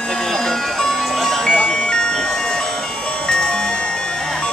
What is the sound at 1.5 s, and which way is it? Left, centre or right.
Music, left.